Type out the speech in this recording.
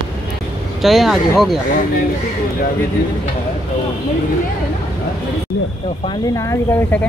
चलिए ना जी, हो गया। तो फाइनली नाना जी का भी सेकंड।